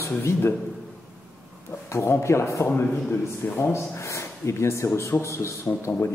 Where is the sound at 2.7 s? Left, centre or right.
Left.